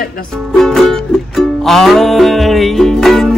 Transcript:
あり。